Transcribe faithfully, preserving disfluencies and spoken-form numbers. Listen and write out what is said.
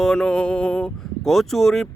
Kachori.